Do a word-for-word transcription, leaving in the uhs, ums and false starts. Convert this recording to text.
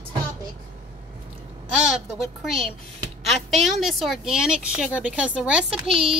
Topic of the whipped cream, I found this organic sugar because the recipe